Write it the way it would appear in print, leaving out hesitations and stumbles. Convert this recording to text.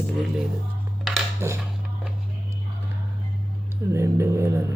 2005. 2000.